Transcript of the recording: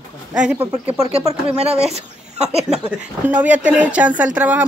Ay, ¿por qué? ¿Por qué? Porque primera vez no había tenido chance, él trabaja.